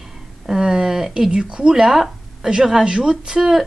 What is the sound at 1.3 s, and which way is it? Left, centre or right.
Speech, right.